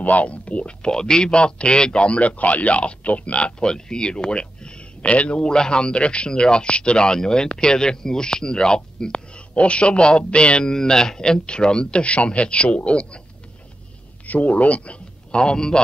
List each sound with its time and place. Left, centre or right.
0.0 s speech: left
14.2 s a man's voice: left; by 15.8 s centre